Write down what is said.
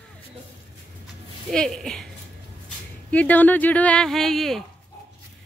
ये दोनों जुड़वा हैं ये।